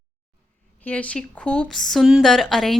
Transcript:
ही अशी खूप सुंदर.